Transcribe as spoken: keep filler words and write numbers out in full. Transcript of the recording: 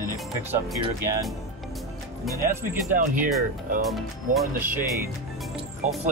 And it picks up here again. And then as we get down here, um, more in the shade, hopefully.